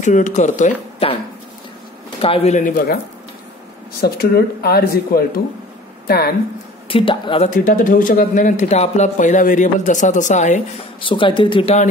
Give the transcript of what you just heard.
Substitute करतोय tan. काय होईल आणि बघा, substitute r is equal to tan theta. आता थिटा तर ठेवू शकत नाही, कारण थिटा आपला पहिला व्हेरिएबल जसा तसा आहे. सो काहीतरी थिटा आणि.